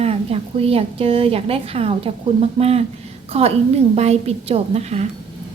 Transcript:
อยากคุยอยากเจออยากได้ข่าวจากคุณมากๆ ขออีกหนึ่งใบปิดจบนะคะ